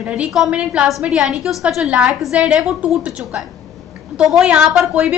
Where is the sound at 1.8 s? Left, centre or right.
Centre.